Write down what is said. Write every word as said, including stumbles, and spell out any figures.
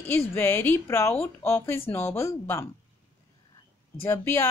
Is very proud of his noble bump. जब भी।